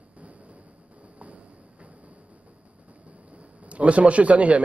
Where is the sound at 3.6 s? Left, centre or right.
Right.